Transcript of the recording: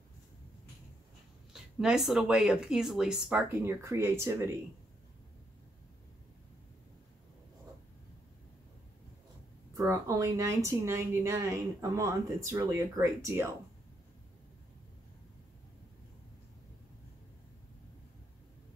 Nice little way of easily sparking your creativity. For only $19.99 a month, it's really a great deal.